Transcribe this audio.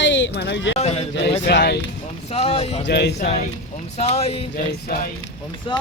Jai Sai. Om Sai. Jai Sai. Om Sai. Jai Sai. Om Sai.